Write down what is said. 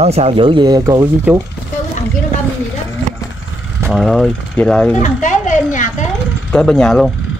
Nói sao dữ vậy cô với chú? Kêu cái thằng kia nó đâm gì đó. Trời ơi, vậy là cái thằng kế bên nhà kế. Kế bên nhà luôn.